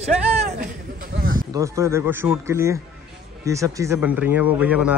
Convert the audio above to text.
दोस्तों ये देखो शूट के लिए ये सब चीज़ें बन रही हैं, वो भैया बना।